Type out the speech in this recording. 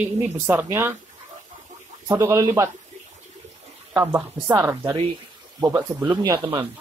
Ini besarnya satu kali lipat, tambah besar dari bobot sebelumnya teman.